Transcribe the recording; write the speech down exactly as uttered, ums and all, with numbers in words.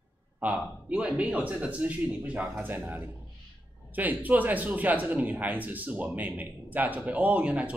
啊，因为没有这个资讯，你不晓得她在哪里。所以坐在树下这个女孩子是我妹妹，这样就可以哦，原来坐。